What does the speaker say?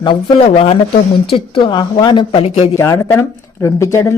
నవ్వుల వానతో ముంచెత్తు ఆహ్వానం పలికేది జానతనం. రెండు జడలు.